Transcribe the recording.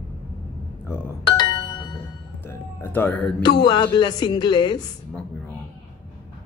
Uh-oh. Okay. I thought I heard me. ¿Tú hablas inglés? Mark me wrong.